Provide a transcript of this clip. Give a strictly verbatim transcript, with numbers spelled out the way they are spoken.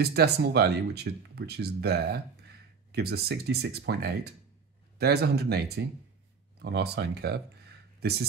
This decimal value, which is, which is there, gives us sixty-six point eight. There's a hundred and eighty on our sine curve. This is